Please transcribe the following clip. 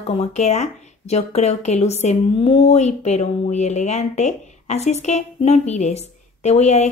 Cómo queda. Yo creo que luce muy pero muy elegante. Así es que no olvides, te voy a dejar.